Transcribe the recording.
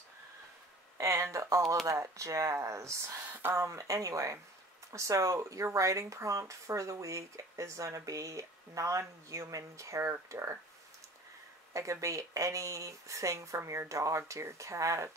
and all of that jazz. Anyway, so your writing prompt for the week is going to be non-human character. It could be anything from your dog to your cat.